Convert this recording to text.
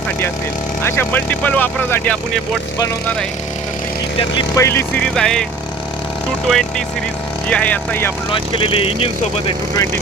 साठी असेल, अशा मल्टिपल वापरासाठी आपण हे बोट्स बनवणार आहे. तर त्यातली पहिली सिरीज आहे 220 सिरीज, जी आहे आता ही आपण लॉन्च केलेली इंजिन सोबत आहे 220.